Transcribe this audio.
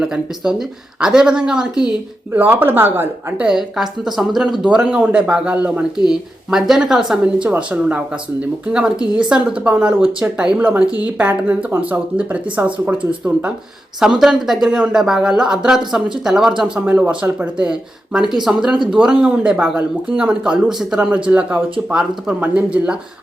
కనిపిస్తోంది. అదేవిధంగా మనకి లోపల భాగాలు అంటే కాస్తంత సముద్రానికి దూరంగా ఉండే భాగాల్లో మనకి మధ్యాహ్న కాల సమయం నుంచి వర్షాలు ఉండే అవకాశం ఉంది. ముఖ్యంగా మనకి ఈశాన్య ఋతుపవనాలు వచ్చే టైంలో మనకి ఈ ప్యాటర్న్ అనేది కొనసాగుతుంది. ప్రతి సంవత్సరం కూడా చూస్తూ ఉంటాం. సముద్రానికి దగ్గరగా ఉండే భాగాల్లో అర్ధరాత్రి సమయం నుంచి తెల్లవారుజాము సమయంలో వర్షాలు పడితే మనకి సముద్రానికి దూరంగా ఉండే భాగాలు ముఖ్యంగా మనకి అల్లూరి సీతారామరాజు జిల్లా కావచ్చు, పార్వతీపురం మన్యం జిల్లా,